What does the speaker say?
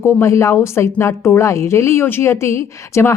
મહિલાઓ સહિતના ટોળાએ રેલી યોજી હતી, જેમાં.